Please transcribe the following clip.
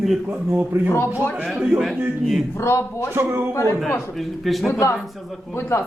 Невідкладного прийому. Робочі Що прийомні дні? В робочі Що ви говорите? Перепрошую. Пішли Будь ласка, подивимося закон. Будь ласка.